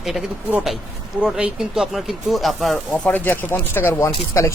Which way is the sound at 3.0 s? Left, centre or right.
Left.